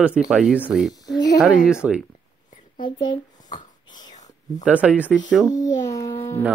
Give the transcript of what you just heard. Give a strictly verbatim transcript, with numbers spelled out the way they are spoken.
To sleep how you sleep. How do you sleep? Like that. That's how you sleep too? Yeah. No.